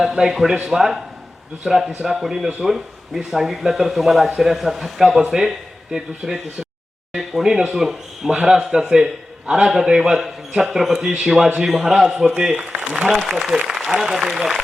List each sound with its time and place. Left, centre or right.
0.0 s a man's voice: centre
7.7 s a man's voice: centre
12.5 s speech: right
13.2 s a man's voice: centre